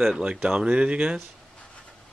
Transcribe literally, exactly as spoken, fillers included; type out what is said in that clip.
That like dominated you guys?